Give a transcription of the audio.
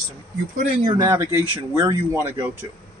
You put in your navigation where you want to go to.